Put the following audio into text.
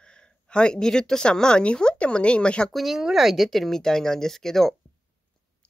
はい、ビルット山。まあ、日本でもね、今100人ぐらい出てるみたいなんですけど、